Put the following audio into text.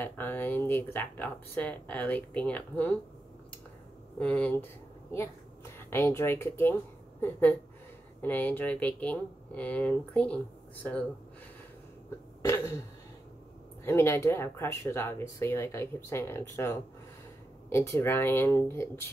I'm the exact opposite. I like being at home, and yeah, I enjoy cooking and I enjoy baking and cleaning. So I mean, I do have crushes, obviously, like I keep saying, I'm so into Ryan.